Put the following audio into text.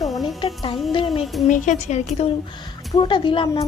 অনেকটা টাইম ধরে মেখেছি আর কি, তো পুরোটা দিলাম না।